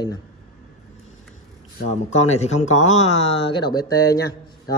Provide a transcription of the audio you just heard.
Rồi một con này thì không có cái đầu BT nha. Rồi.